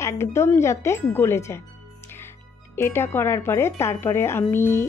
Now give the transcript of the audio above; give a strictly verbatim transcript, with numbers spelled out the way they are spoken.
একদম যাতে গলে যায়। এটা করার পরে তারপরে আমি।